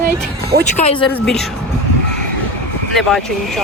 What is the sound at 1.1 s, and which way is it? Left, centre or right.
Speech, centre.